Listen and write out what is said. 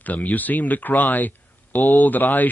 Them, you seem to cry, Oh, that I